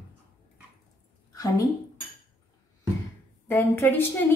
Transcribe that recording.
Honey. Then traditionally